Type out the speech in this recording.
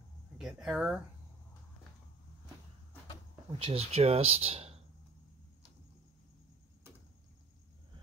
I get error, which is just